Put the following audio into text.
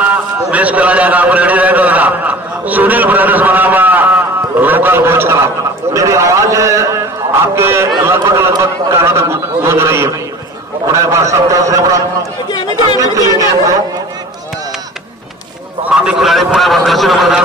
Match खेला जाएगा, आप रेडी रहेगा। सुनील ब्रदर्स बनाम local coach club. मेरी आवाज आपके लगभग लगभग कानों तक गूंज रही है। उन्हें एक बार संतोष हेम्ब्रम अंकित के लिए गेंद को साथी खिलाड़ी पुणे जर्सी नंबर 10।